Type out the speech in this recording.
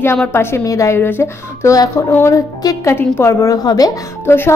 যে আমার পাশে মেয়ে দাঁড়িয়ে রয়েছে। তো এখন ওর কেক কাটিং পর্ব হবে। তো সব।